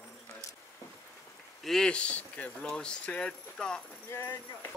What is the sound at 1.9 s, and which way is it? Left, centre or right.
Speech, centre.